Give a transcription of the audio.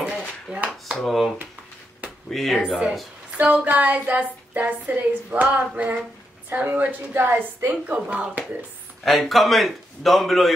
Yeah. So we here, guys. So guys, that's today's vlog, man. Tell me what you guys think about this. And comment down below.